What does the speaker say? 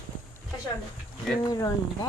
다시 할래. 그런데.